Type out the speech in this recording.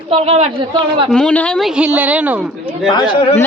মনে হয় মুই খিল্লে রে নো।